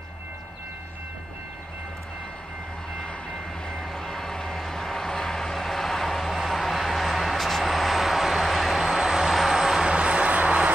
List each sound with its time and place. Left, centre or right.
3.0 s vehicle: centre
9.9 s vehicle: right